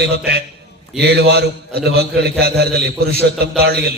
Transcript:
ಮತ್ತೆ 7-6 ಅನ್ನುವ ಅಂಕಗಳಿಕೆ ಆಧಾರದಲ್ಲಿ ಪುರುಷೋತ್ತಮ್ ದಾಳಿಯಲ್ಲಿ.